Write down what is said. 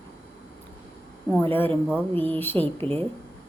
മൂല വരുമ്പോൾ വി ഷേപ്പിൽ.